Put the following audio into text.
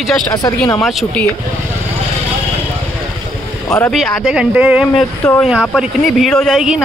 Just असर की नमाज़ छुटी है और अभी आधे घंटे में तो यहाँ पर इतनी भीड़ हो जाएगी ना।